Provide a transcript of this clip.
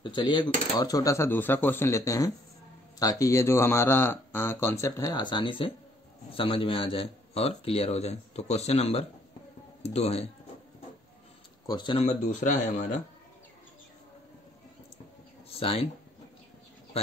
तो चलिए एक और छोटा सा दूसरा क्वेश्चन लेते हैं ताकि ये जो हमारा कॉन्सेप्ट है आसानी से समझ में आ जाए और क्लियर हो जाए। तो क्वेश्चन नंबर 2 है, क्वेश्चन नंबर दूसरा है हमारा साइन।